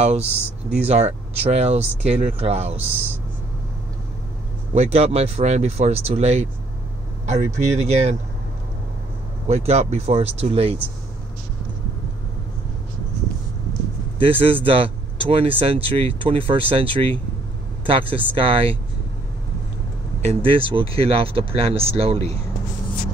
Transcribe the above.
These are trails, killer clouds. Wake up, my friend, before it's too late. I repeat it again. Wake up before it's too late. This is the 20th century, 21st century toxic sky, and this will kill off the planet slowly.